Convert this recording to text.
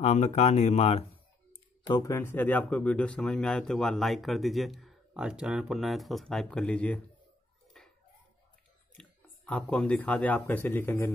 अम्ल का निर्माण। तो फ्रेंड्स, यदि आपको वीडियो समझ में आए तो एक बार लाइक कर दीजिए और चैनल पर नए तो सब्सक्राइब कर लीजिए। आपको हम दिखा दें आप कैसे लिखेंगे।